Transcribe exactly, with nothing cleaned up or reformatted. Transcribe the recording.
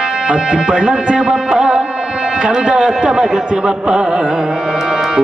அத்திப்பழம் சிவப்பா கந்த அத்த மக சிவப்பா.